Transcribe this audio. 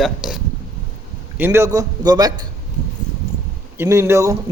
ಹಿಂದೆ ಹೋಗು, go back. ಇನ್ನು ಹಿಂದೆ ಹೋಗು.